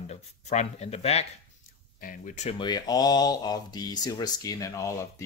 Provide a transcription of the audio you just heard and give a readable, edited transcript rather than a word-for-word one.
The front and the back, and we trim away all of the Silverskin and all of